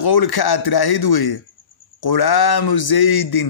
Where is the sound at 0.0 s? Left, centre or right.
Left.